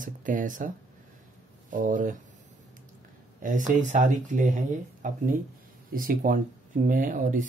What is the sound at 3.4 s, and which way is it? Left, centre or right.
Speech, right.